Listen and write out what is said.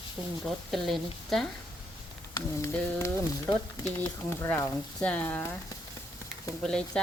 ปรุงรสกันเลยนะจ๊ะ เหมือนเดิมรสดีของเรานะจ๊ะ ปรุงไปเลยจ้ะ